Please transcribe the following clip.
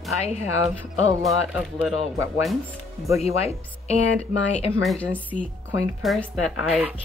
I have a lot of little wet ones, boogie wipes, and my emergency coin purse that I